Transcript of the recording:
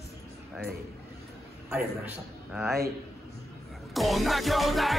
はい。ありがとうございました。はい。こんな兄弟。